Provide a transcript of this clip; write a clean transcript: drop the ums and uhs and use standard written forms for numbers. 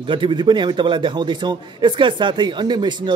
गतिविधि पनि हामी तपाईँलाई देखाउँदैछौँ। यसका साथै अन्य मेसिनहरू।